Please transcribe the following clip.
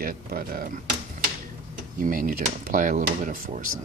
But you may need to apply a little bit of force.